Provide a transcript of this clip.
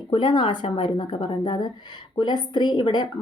കുലനാശം വരും എന്നൊക്കെ പറയുന്നത്. അത് കുലസ്ത്രീ ഇവിടെ.